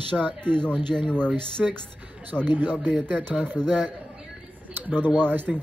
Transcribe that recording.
Shot is on January 6th, so I'll give you an update at that time for that. But otherwise, thanks.